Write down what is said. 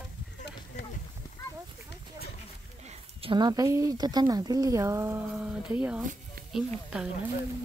Cho nó bé tôi thấy nàng thứ liò thứ do ít một tờ nó.